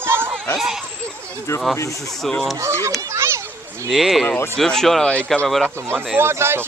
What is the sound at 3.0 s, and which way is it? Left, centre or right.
Children playing, right.